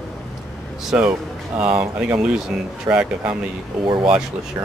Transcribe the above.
So, I think I'm losing track of how many award watch lists you're